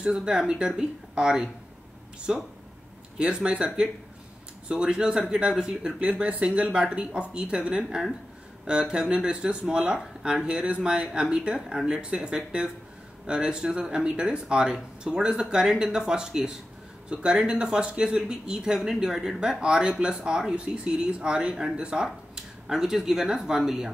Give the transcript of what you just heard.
Of the ammeter be RA. So here's my circuit. So original circuit I've replaced by a single battery of E Thevenin and Thevenin resistance small r, and here is my ammeter, and let's say effective resistance of ammeter is RA. So what is the current in the first case? So current in the first case will be E Thevenin divided by RA plus R. You see series RA and this R, and which is given as 1 milliamp.